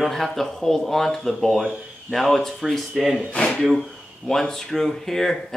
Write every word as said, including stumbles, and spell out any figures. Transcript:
Don't have to hold on to the board. Now it's freestanding. You do one screw here.